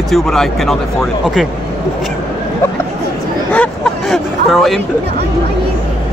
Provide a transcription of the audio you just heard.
Too, but I cannot afford it. Okay. Feral Imp.